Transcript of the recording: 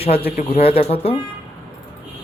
সাহায্যে একটু ঘুরায় দেখাতো।